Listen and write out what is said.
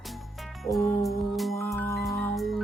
Wow.